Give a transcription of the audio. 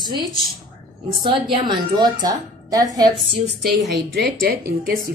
Rich in sodium and water that helps you stay hydrated in case you